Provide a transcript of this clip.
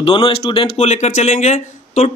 दोनों स्टूडेंट को लेकर चलेंगे तो।